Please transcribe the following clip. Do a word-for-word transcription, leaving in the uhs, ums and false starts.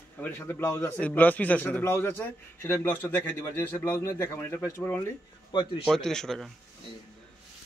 এর সাথে ব্লাউজ আছে, ব্লাউজ পিস আছে, সাথে ব্লাউজ আছে, সেটা আমি ব্লাউজটা দেখাই দিব। আর যে ব্লাউজ নেই দেখাবো না। এটা প্রাইস পড়বে অনলি পঁয়ত্রিশ পঁয়ত্রিশশো টাকা।